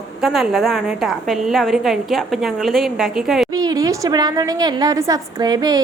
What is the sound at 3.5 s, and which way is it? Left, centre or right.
A woman's voice, centre.